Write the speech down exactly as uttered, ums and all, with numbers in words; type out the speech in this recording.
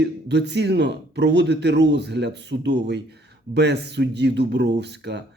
Доцільно проводити розгляд судовий без судді Дубровська.